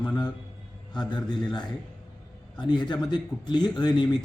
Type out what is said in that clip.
हा दर दिलेला आहे आणि ह्याच्यामध्ये कुठलीही अनियमित.